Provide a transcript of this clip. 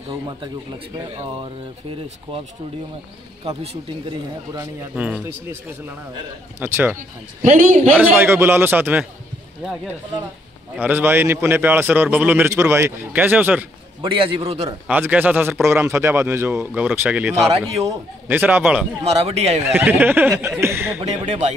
गौ माता के उपलक्ष्य पे, और फिर इसको आप स्टूडियो में काफ़ी शूटिंग करी है, पुरानी यादें हैं, तो इसलिए स्पेशल आना है। अच्छा, हर्ष भाई को बुला लो साथ में। हर्ष भाई, निपुण प्याला सर और बबलू मिर्चपुर भाई, कैसे हो सर? बढ़िया जी ब्रदर। आज कैसा था सर प्रोग्राम फतेहाबाद में जो गौ रक्षा के लिए था? हमारा नहीं सर, आप वाला हमारा बढ़िया है। इतने बड़े बड़े भाई।